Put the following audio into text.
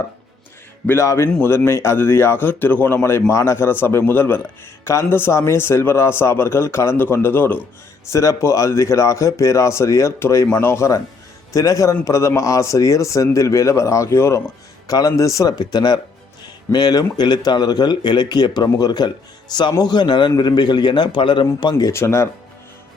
விழாவின் முதன்மை அதிதியாக திருகோணமலை மாநகர சபை முதல்வர் கந்தசாமி செல்வராசா அவர்கள் கலந்து கொண்டதோடு சிறப்பு அதிதிகளாக பேராசிரியர் துரை மனோகரன், தினகரன் பிரதம ஆசிரியர் செந்தில் வேலவர் ஆகியோரும் கலந்து சிறப்பித்தனர். மேலும் எழுத்தாளர்கள், இலக்கிய பிரமுகர்கள், சமூக நலன் விரும்பிகள் என பலரும் பங்கேற்றனர்.